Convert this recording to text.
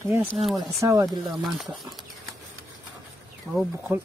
Qiyaas aan wal xisaabaa dilaa maanta 200.